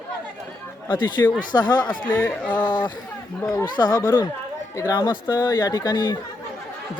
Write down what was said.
अतिशय उत्साह भरून ते ग्रामस्थ या ठिकाणी.